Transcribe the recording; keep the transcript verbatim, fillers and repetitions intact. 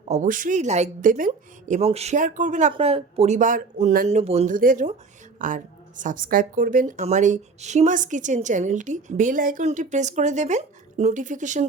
অবশ্যই লাইক দেবেন এবং শেয়ার করবেন আপনার পরিবার, অন্যান্য বন্ধুদেরও। আর সাবস্ক্রাইব করবেন আমার এই সীমাস কিচেন চ্যানেলটি, বেল আইকনটি প্রেস করে দেবেন নোটিফিকেশন।